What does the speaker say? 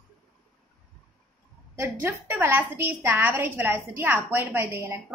The drift velocity is the average velocity acquired by the electron.